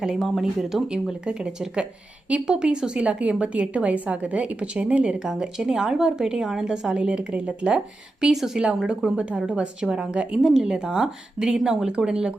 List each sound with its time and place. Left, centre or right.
0.0 s a woman's voice: centre
1.2 s a woman's voice: right
5.2 s a woman's voice: centre
6.9 s a woman's voice: right
8.2 s a woman's voice: centre